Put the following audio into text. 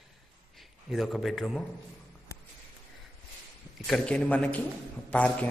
ఇది ఒక బెడ్రూము. ఇక్కడికి మనకి పార్కింగ్.